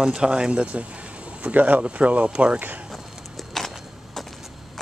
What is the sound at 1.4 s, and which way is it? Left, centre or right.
Speech, right.